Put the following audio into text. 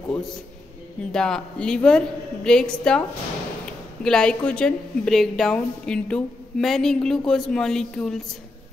Glucose. The liver breaks the glycogen breakdown into many glucose molecules.